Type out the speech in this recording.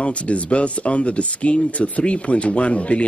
Disbursed under the scheme to 3.1 billion.